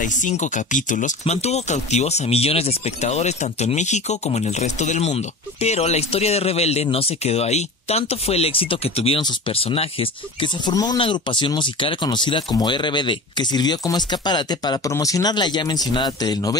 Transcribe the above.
5 capítulos, mantuvo cautivos a millones de espectadores tanto en México como en el resto del mundo. Pero la historia de Rebelde no se quedó ahí. Tanto fue el éxito que tuvieron sus personajes que se formó una agrupación musical conocida como RBD, que sirvió como escaparate para promocionar la ya mencionada telenovela.